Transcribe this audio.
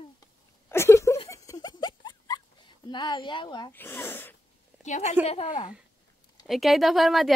Nada de agua. ¿Quién falta soda? Es que hay dos formas de